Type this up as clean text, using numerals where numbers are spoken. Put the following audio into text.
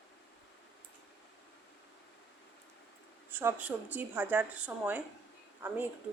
সব সবজি ভাজার সময় আমি একটু